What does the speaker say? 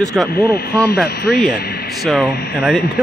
Just got Mortal Kombat 3 in, so, and I didn't know.